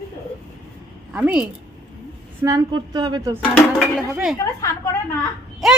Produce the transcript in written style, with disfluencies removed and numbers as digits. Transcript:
আমি স্নান করতে হবে তো, স্নান না করলে হবে? স্নান করে না। এই।